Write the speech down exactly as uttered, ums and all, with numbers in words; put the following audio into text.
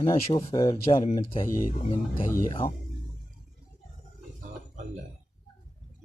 هنا نشوف الجانب من التهيئ من التهيئة. يترقى.